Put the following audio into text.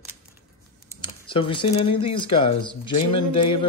So have you seen any of these guys? Jamin Davis.